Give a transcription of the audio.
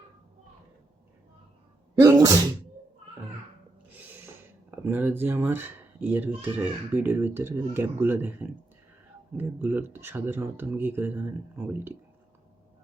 আপনারা যে আমার ইয়ের ভিতরে, ভিডিওর ভিতরে গ্যাপগুলো দেখেন, গ্যাপগুলো সাধারণত আমি কী করে জানেন, মোবাইল টিপি।